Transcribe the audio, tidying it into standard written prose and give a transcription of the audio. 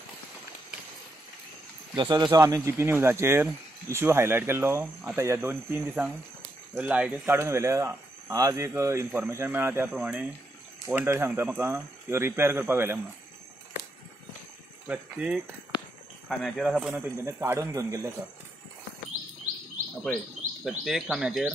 जसो जसो आमी GP न्यूजाचेर इशू हायलायट केल्लो, आतां ह्या 2-3 दिसांक लायटीच काडून व्हेल्या. आज एक इन्फॉर्मेशन मेळ्ळा त्या प्रमाणे कोण तरी सांगता म्हाका त्यो रिपेर करपाक व्हेल्या म्हणून. प्रत्येक खांब्याचेर आसा पळय न्हू, तेंच्यांनी काडून घेवन गेल्ले आसा. पळय प्रत्येक खांब्याचेर.